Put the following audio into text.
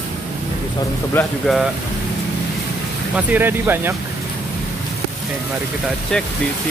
Di showroom sebelah juga masih ready banyak. Nih, mari kita cek di